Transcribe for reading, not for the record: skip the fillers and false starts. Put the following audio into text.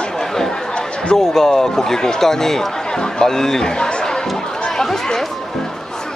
네. 肉가 고기고 肝이 말린. What is this?